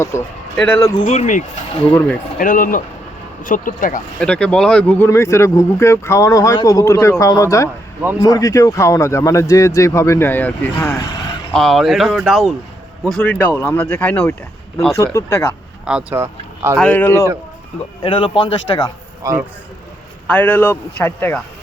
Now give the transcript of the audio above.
কত? এটা হলো ঘুঘুর মিক্স। ঘুঘুর মিক্স। এটা হলো 70 টাকা। এটাকে বলা হয় ঘুঘুর মিক্স। এটা ঘুঘুকেও খাওয়ানো হয়, কবুতরকেও খাওয়ানো যায়, মুরগিকেও খাওয়ানো যায়, মানে যে যেভাবে নেয় আর কি। হ্যাঁ। আর এটা হলো ডাউল, মসুরির ডাউল আমরা যে খাই না ওইটা, এটা হলো 70 টাকা। আচ্ছা। আর এটা হলো 50 টাকা। আর এটা হলো 60 টাকা।